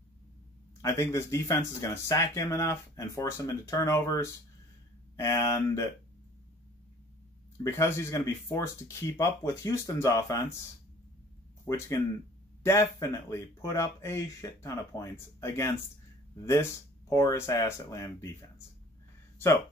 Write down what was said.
I think this defense is going to sack him enough and force him into turnovers. And because he's going to be forced to keep up with Houston's offense, which can definitely put up a shit ton of points against this porous-ass Atlanta defense. So,